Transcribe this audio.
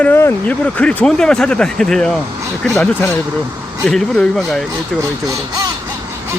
일부러 그립 좋은 데만 찾아다녀야 돼요. 그립 안 좋잖아요, 일부러. 예, 일부러 여기만 가요. 이쪽으로, 이쪽으로.